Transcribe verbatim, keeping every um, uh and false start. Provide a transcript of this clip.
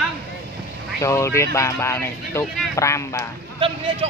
ចូលទៀតបាទបាល់នេះទុប្រាំបាទ។